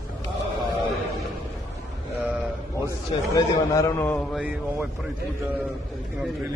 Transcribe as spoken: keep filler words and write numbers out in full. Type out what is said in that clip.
Pa, e, osjećaj je predivan, naravno, ovaj, ovo je prvi put da imam priliku.